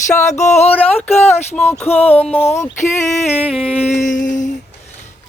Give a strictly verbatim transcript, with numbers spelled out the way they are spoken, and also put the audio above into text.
সাগর আকাশ মুখোমুখি।